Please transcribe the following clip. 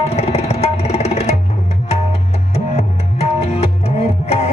(no speech)